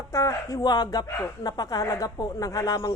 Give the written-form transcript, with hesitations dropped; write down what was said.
Napakahiwaga po, napakahalaga po ng halamang.